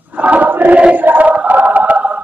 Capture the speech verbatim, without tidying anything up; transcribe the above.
How great thou art.